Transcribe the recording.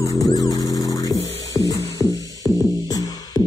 (no speech)